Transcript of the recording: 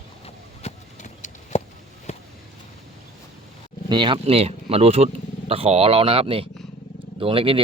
นี่ครับนี่มาดูชุดตะขอเรานะครับนี่ ดวงเล็กนิดเดียว